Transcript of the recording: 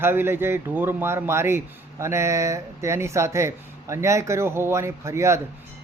ઉઠાવી લઈ જઈ ઢોર માર મારી અને તેની સાથે અન્યાય કર્યો હોવાની ફરિયાદ.